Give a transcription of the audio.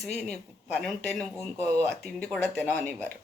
నీకు పని ఉంటే నువ్వు ఇంకో తిండి కూడా తినవనేవారు.